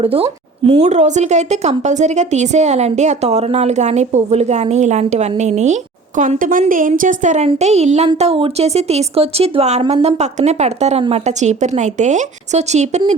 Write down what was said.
3 రోజులకైతే కంపల్సరీగా తీసేయాలండి ఆ తోరణాలు కానీ పువ్వులు కానీ ఇలాంటివన్నీని. కొంతమంది ఏం చేస్తారంటే ఇల్లంతా ఊడ్చేసి తీసుకొచ్చి ద్వారబంధం పక్కనే పెడతారనమాట చీపురునైతే. సో చీపురిని